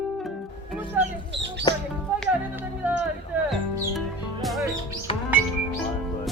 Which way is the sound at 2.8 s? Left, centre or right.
Centre.